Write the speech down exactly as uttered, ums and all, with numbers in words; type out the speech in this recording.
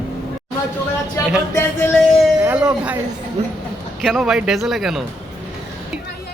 আমরা চলে যাচ্ছি এখন ডেজেলে। হ্যালো গাইস, কেন ভাই ডেজেলে কেন?